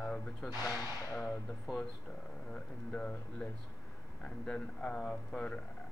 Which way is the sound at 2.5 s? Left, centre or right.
Centre.